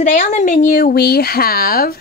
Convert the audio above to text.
Today on the menu we have